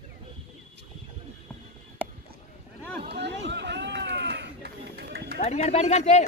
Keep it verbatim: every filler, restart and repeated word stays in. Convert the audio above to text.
Batting batting.